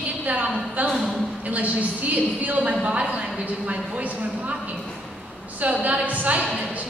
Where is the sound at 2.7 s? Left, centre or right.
Right.